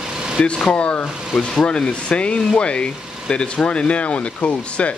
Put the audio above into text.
This car was running the same way that it's running now in the code set.